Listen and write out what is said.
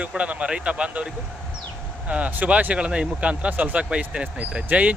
ಕೂಡ ನಮ್ಮ ರೈತ ಬಾಂಧವರಿಗೂ ಶುಭಾಶಯಗಳನ್ನು ಈ ಮುಖಾಂತರ ಸಲ್ಸಕ್ಕೆ ಬಯಸ್ತೇನೆ ಸ್ನೇಹಿತರೆ. ಜೈ ಹಿಂದ್.